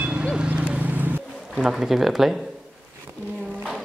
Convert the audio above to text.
You're not going to give it a play? No.